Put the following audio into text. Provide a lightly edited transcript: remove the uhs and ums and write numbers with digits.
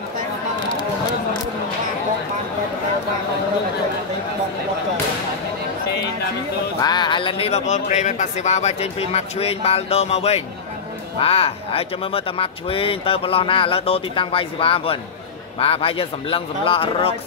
បាទឥឡូវនេះបងប្អូនប្រិយមិត្តបាសេវាវាចេញពីម៉ាប់ឆ្វេងបាល់ដូរមកវិញបាទហើយចាំមើលតម៉ាប់ឆ្វេងទៅប្រឡោះណាឥឡូវដូរទីតាំងវាយសេវាបងប្អូនបាទប្រហែលជាសម្លឹងសម្លក់រក។